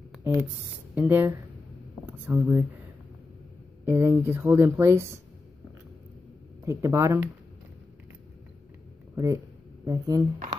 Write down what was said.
It's in there. Sounds weird. And then you just hold it in place. Take the bottom, put it back in.